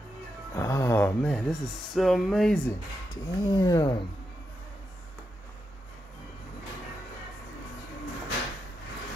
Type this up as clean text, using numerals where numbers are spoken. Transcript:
Oh man, this is so amazing. Damn.